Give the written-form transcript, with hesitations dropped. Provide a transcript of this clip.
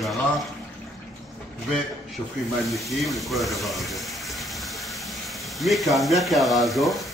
קערה, ושופכים מים נקיים לכל הדבר הזה. מכאן, מהקערה הזו,